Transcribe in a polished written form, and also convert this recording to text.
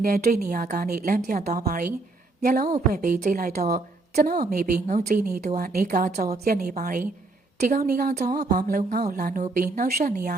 နဲ့တွေ့နေရကနေလန့်ပြတ်သွားပါတယ်။မျက်လုံးကိုဖွင့်ပြီးကြည့်လိုက်တော့ကျွန်တော်မေးပြီးငုံကြည့်နေသူကနေကာကျော်ပြက်နေပါတယ်။ဒီကောင်နေကာကျော်ကဘာမလို့ငါ့ကိုလာနှိုးပြီးနှောက်ယှက်နေရ